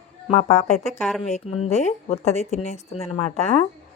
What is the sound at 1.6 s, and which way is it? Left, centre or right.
Speech, left.